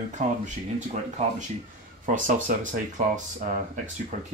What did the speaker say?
Card machine, integrated card machine for our self-service A-class X2 Pro.